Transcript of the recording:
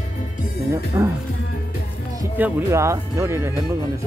직접 우리가 요리를 해 먹으면서.